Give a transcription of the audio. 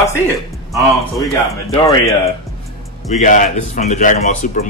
See it. So we got Midoriya. We got, this is from the Dragon Ball Super.